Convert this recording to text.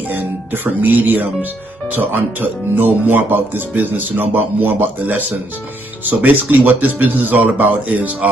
And different mediums to know more about this business, to know more about the lessons. So basically what this business is all about is